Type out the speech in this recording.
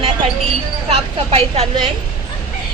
साठी साफसफाई चालू आहे.